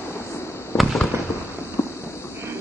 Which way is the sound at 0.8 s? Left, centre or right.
Centre.